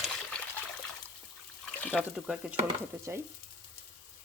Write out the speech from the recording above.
যতটুকু আর কি ঝোল খেতে চাই।